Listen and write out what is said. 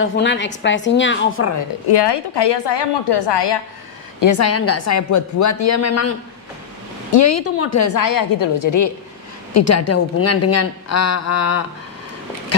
Teleponan ekspresinya over. Ya itu gaya saya, model saya. Ya saya nggak saya buat-buat, ya memang ya itu model saya gitu loh. Jadi tidak ada hubungan dengan.